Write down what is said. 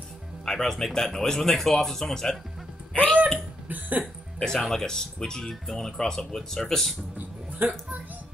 Eyebrows make that noise when they go off of someone's head. They sound like a squidgy going across a wood surface.